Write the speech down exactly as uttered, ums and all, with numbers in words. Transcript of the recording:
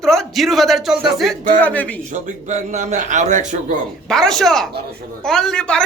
Zero feather চলতেছে, জোড়া baby. Shafiq ভাইয়ের নামে আরো একশো কম। বারোশো। বারোশো টাকা। অনলি।